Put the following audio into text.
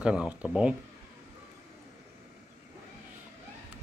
Canal, tá bom?